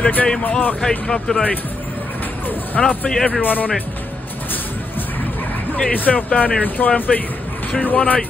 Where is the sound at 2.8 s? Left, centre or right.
Centre.